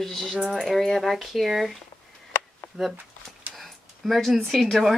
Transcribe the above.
Little area back here. The emergency door.